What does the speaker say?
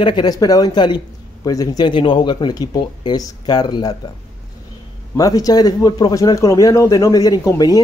Que era esperado en Cali, pues definitivamente no va a jugar con el equipo Escarlata. Más fichajes de fútbol profesional colombiano de no mediar inconvenientes.